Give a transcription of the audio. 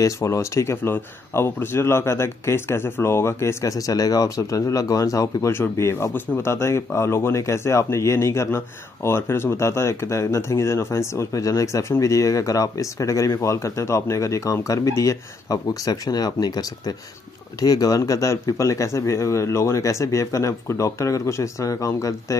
Case follows, ठीक है, flow. अब वो प्रोसीजर लॉ कहता है कि केस कैसे फ्लो होगा, केस कैसे चलेगा, और substantive law governs how people should behave। अब उसमें बताता है कि लोगों ने कैसे, आपने ये नहीं करना, और फिर उसमें बताता है कि nothing is an offence। उसमें जनरल एक्सेप्शन भी दी है कि अगर आप इस कैटेगरी में फॉल करते हैं तो आपने अगर ये काम कर भी दिए तो आपको एक्सेप्शन है, आप नहीं कर सकते, ठीक है। गवर्न करता है पीपल ने कैसे, लोगों ने कैसे बिहेव करना है। कोई डॉक्टर अगर कुछ इस तरह का काम करते हैं।